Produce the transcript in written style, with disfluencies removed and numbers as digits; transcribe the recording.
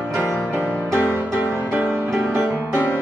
(no speech)